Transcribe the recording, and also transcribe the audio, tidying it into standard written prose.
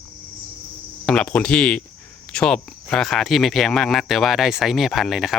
สำหรับคนที่ ชอบราคาที่ไม่แพงมากนัก แต่ว่าได้ไซส์แม่พันธุ์เลยนะครับ